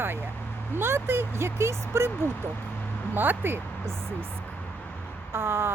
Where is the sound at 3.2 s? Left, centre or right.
Right.